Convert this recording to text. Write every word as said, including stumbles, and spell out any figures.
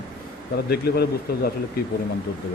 তারা দেখলে পরে বুঝতে হবে যে আসলে কী পরিমাণ যুদ্ধ।